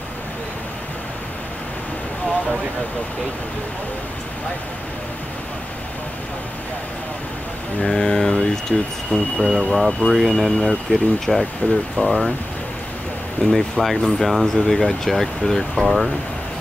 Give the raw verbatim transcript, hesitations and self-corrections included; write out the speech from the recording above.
Yeah, these dudes went for the robbery and ended up getting jacked for their car. Then they flagged them down so they got jacked for their car.